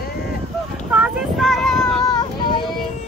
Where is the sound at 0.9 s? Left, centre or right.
Centre.